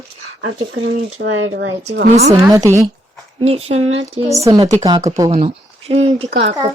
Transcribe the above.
అతిక్రమించి వాడు. నీ సున్నతి నీ సున్నతి సున్నతి కాకపోవును. సున్నతి కాక.